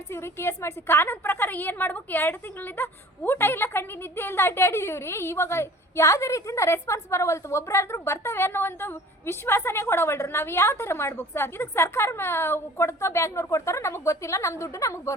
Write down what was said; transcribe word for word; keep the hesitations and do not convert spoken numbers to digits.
ಮಾಡ್ಸಿವ್ರಿ, case ಮಾಡಿಸಿ ಕಾನೂನು ಪ್ರಕಾರ ಏನ್ ಮಾಡ್ಬೇಕು? ಎರಡು ತಿಂಗಳಿಂದ ಊಟ ಇಲ್ಲ, ಕಣ್ಣಿಗೆ ನಿದ್ದೆ ಇಲ್ಲ, ಅಡ್ಡಾಡಿದೀವ್ರಿ. ಇವಾಗ ಯಾವ್ದೇ ರೀತಿಯಿಂದ ರೆಸ್ಪಾನ್ಸ್ ಬರವಲ್ತು. ಒಬ್ರಾದ್ರೂ ಬರ್ತವೆ ಅನ್ನೋ ಒಂದು ವಿಶ್ವಾಸನೇ ಕೊಡವಲ್ರು. ನಾವ್ ಯಾವ ತರ ಮಾಡ್ಬೇಕು ಸರ್? ಇದಕ್ಕೆ ಸರ್ಕಾರ ಕೊಡ್ತೋ ಬ್ಯಾಂಕ್ನವ್ರು ಕೊಡ್ತಾರೋ ನಮಗ್ ಗೊತ್ತಿಲ್ಲ. ನಮ್ ದುಡ್ಡು ನಮಗ್.